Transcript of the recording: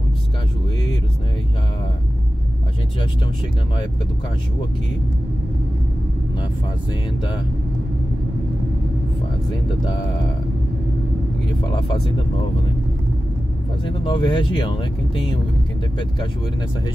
Muitos cajueiros, né? A gente já estamos chegando à época do caju aqui na fazenda da, eu ia falar Fazenda Nova, né? Fazenda Nova é região, né? Quem tem pé de cajueiro nessa região.